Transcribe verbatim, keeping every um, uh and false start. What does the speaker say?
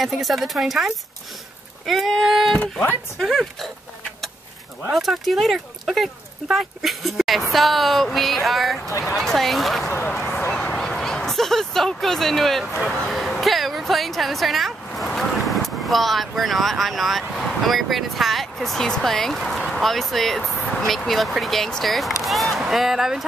I think I said that twenty times. And what? Mm-hmm. What? I'll talk to you later. Okay, bye. Okay, so we are playing. So the soap goes into it. Okay, we're playing tennis right now. Well, I, we're not. I'm not. I'm wearing Brandon's hat because he's playing. Obviously, it's making me look pretty gangster. And I've been